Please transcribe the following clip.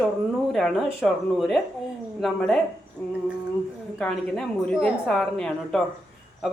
ഷൊർണൂരാണ്. ഷൊർണൂർ നമ്മുടെ കാണിക്കുന്ന മുരുകൻ സാറിനെയാണ് കേട്ടോ.